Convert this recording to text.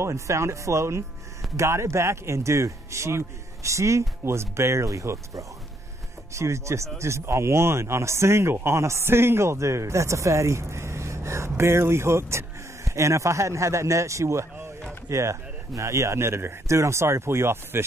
And found it floating, got it back, and dude, she was barely hooked, bro. She was just on one, on a single, dude. That's a fatty, barely hooked. And if I hadn't had that net, she would. Oh, yeah. Yeah, nah, yeah, I netted her. Dude, I'm sorry to pull you off the fish.